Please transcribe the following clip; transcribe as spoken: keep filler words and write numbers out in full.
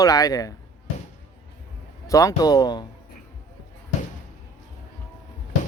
หลายแท้ สองตัว